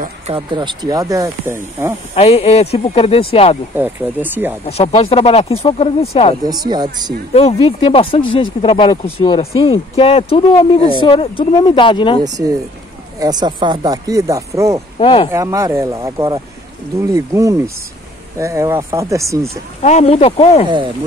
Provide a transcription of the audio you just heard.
Cadastrado tem. Hã? Aí é tipo credenciado. É, credenciado. Só pode trabalhar aqui se for credenciado. Credenciado, sim. Eu vi que tem bastante gente que trabalha com o senhor assim, que é tudo amigo do senhor, tudo mesma idade, né? Essa farda aqui da flor é amarela. Agora, do legumes, é uma farda cinza. Ah, muda a cor? É, muda.